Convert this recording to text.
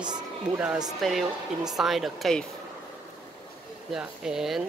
Buddha statue inside the cave. Yeah, and